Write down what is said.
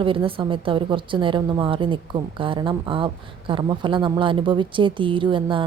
വരുന്ന സമയത്ത് അവർ കുറച്ച് നേരം ഒന്ന് മാറി നിൽക്കും. കാരണം ആ കർമ്മഫലം നമ്മൾ അനുഭവിച്ചേ തീരൂ എന്നാണ്.